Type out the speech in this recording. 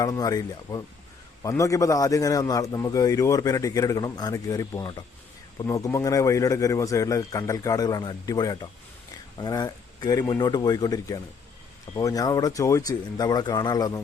എന്താണെന്ന് അറിയില്ല. അപ്പോൾ വന്ന് നോക്കിയപ്പോൾ അത് ആദ്യം ഇങ്ങനെ നമുക്ക് 20 റുപ്യേന്റെ ടിക്കറ്റ് എടുക്കണം, ആന കയറി പോകണം കേട്ടോ. അപ്പോൾ നോക്കുമ്പോൾ ഇങ്ങനെ വഴിയിലൂടെ കയറിയപ്പോൾ സൈഡിലെ കണ്ടൽക്കാടുകളാണ്, അടിപൊളിയാട്ടോ. അങ്ങനെ കയറി മുന്നോട്ട് പോയിക്കൊണ്ടിരിക്കുകയാണ്. അപ്പോൾ ഞാൻ ഇവിടെ ചോദിച്ച് എന്താ ഇവിടെ കാണാനുള്ളതെന്ന്.